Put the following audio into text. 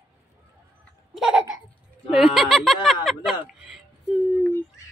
Nah, iya benar.